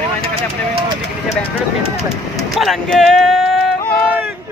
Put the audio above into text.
अपने भी दिखनी चाहिए पलंगे।